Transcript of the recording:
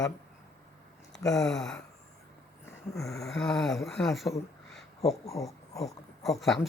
ก็ 5 5 0 6 6 6 6 3